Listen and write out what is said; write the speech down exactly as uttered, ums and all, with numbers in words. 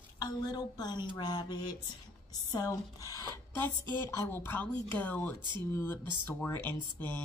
A little bunny rabbit. So that's it. I will probably go to the store and spend.